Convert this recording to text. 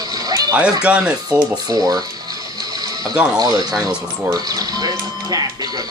I have gotten it full before. I've gotten all the triangles before. This can't be good.